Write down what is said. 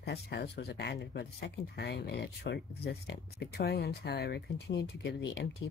Pesthouse was abandoned for the second time in its short existence. Victorians, however, continued to give the empty